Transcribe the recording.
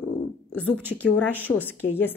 Зубчики у расчески, если